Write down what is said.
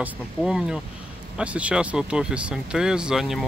Помню. А сейчас вот офис МТС, за ним.